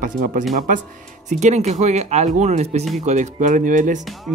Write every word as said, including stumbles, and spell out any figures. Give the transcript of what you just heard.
Y mapas y mapas. Si quieren que juegue alguno en específico de explorar niveles,